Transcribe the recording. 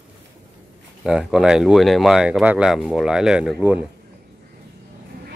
Này, con này nuôi này mai các bác làm một lái lề được luôn này.